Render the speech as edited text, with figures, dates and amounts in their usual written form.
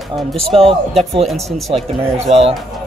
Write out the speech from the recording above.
Dispel, deck full of instants like the mirror as well.